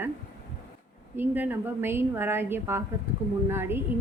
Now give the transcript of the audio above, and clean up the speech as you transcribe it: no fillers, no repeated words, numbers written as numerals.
இங்கே நம்ம மெயின் வராகியை பார்க்கறதுக்கு முன்னாடி.